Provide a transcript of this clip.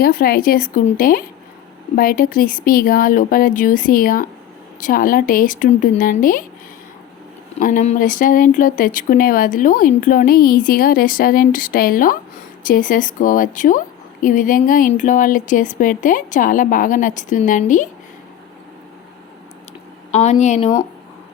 Fry చేసుకుంటే బయట క్రిస్పీగా, లోపల జ్యూసీగా చాలా టేస్ట్ ఉంటుందండి. మనం రెస్టారెంట్లో తెచ్చుకునే బదులు ఇంట్లోనే ఈజీగా రెస్టారెంట్ స్టైల్లో చేసేసుకోవచ్చు. ఈ విధంగా ఇంట్లో వాళ్ళకి చేసి పెడితే చాలా బాగా నచ్చుతుందండి. ఆనియను.